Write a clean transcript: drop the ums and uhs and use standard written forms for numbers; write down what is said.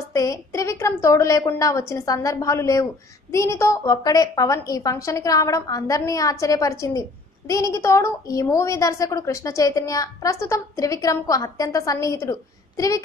వస్తే త్రివిక్రమ్ తోడు లేకుండా వచ్చిన సందర్భాలు లేవు. దీనితో ఒక్కడే పవన్ ఈ ఫంక్షన్కి రావడం అందరినీ ఆశ్చర్యపరిచింది. దీనికి తోడు ఈ మూవీ దర్శకుడు కృష్ణ చైతన్య ప్రస్తుతం త్రివిక్రమ్కు అత్యంత సన్నిహితుడు.